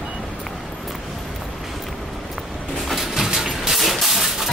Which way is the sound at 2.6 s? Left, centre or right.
Centre.